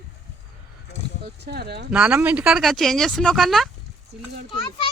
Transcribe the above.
వచ్చారా? నానమ్మ ఇంటికాడికి వచ్చి ఏం చేస్తున్నావు కన్నా? ఇల్లు కడుతుంది.